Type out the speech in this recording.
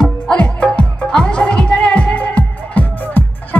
ওকে, আমাদের সাথে গিটারে আছে।